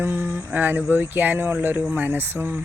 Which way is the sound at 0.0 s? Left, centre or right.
Right.